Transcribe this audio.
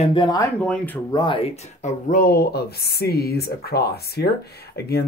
And then I'm going to write a row of C's across here. Again,